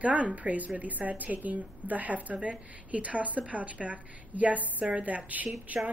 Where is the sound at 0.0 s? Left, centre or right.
Right.